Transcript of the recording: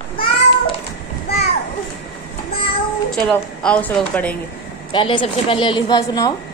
चलो आओ सबक पढ़ेंगे। पहले सबसे पहले अलिफ बा सुनाओ।